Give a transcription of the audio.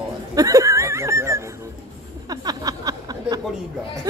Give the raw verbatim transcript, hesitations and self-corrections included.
Atiga kuoera mũndũ. Nĩ kũringa.